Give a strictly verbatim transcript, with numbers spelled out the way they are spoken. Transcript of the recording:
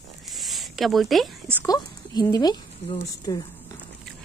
क्या बोलते हैं इसको हिंदी में? रोस्टेड।